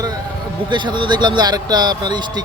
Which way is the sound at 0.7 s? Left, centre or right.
Right.